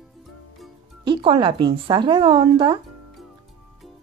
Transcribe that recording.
Y con la pinza redonda.